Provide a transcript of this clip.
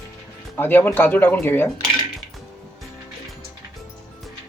आधी आपण काजू टाकून घेऊया.